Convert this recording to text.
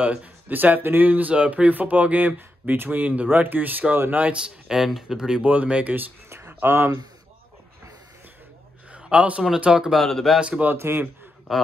This afternoon's Purdue football game between the Rutgers Scarlet Knights and the Purdue Boilermakers. I also want to talk about the basketball team.